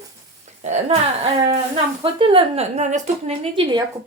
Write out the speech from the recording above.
Нам хватило на наступній неділі я куплю.